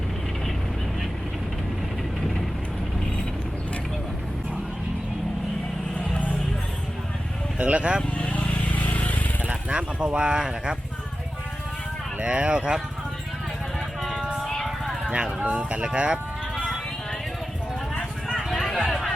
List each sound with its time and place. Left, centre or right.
7.6 s speech: right
8.2 s vehicle: left
9.4 s speech: right
12.2 s speech: right
14.0 s music: centre
14.4 s vehicle: centre
15.0 s speech: centre
16.6 s music: centre
18.3 s a sound: centre